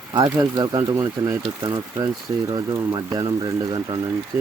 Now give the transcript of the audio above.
Hi friends, welcome to మన చిన్న YouTube channel. Friends, ఈరోజు మధ్యాహ్నం 2 గంటల నుంచి.